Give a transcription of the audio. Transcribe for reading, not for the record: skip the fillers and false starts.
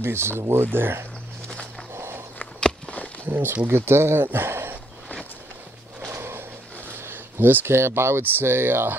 Pieces of wood there. Yes, we'll get that. This camp, I would say,